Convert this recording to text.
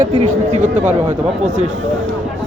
30 বিক্রি করতে পারবে হয়তো বা 25।